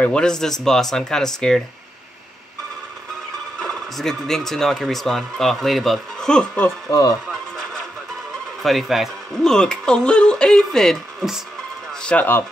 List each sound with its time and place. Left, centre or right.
0.0 s speech: centre
3.5 s speech: centre
6.9 s speech: left
8.6 s speech: centre
9.5 s speech: centre
12.0 s speech: centre